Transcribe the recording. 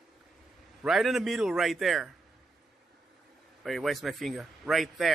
Right in the middle, right there. Wait, where's my finger? Right there.